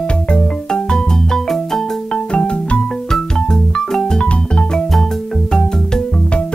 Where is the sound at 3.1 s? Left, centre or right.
Centre.